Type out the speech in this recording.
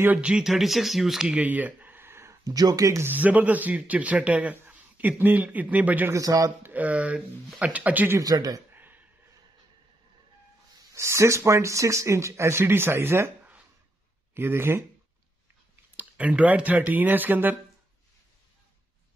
G36 use की गई है, जो कि एक ज़बरदस्त चिपसेट है। इतनी इतनी बजट के साथ अच्छी चिपसेट है। 6.6 inch LCD size है, ये देखें। एंड्रॉयड 13 है इसके अंदर।